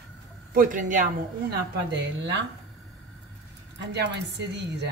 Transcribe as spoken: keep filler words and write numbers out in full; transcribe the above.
Poi prendiamo una padella, andiamo a inserire